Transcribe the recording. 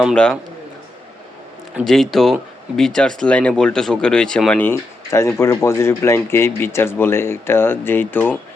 আমরা যেহেতু B charge লাইনে ভোল্টেজ ওকে রয়েছে, মানে চার্জিং পোর্টের পজিটিভ লাইনকেই বি চার্জ বলে। এটা যেহেতু।